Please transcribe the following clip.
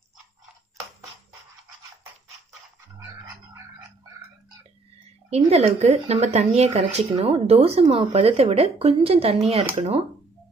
இந்த அளவுக்கு நம்ம தண்ணியை கரைச்சிக்கணும். தோசை மாவு பதத்தை விட கொஞ்சம் தண்ணியாக இருக்கணும்.